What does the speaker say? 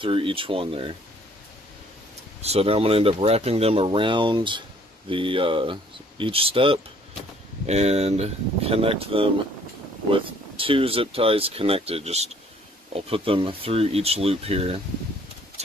Through each one there. So now I'm going to end up wrapping them around the each step and connect them with two zip ties connected. Just I'll put them through each loop here.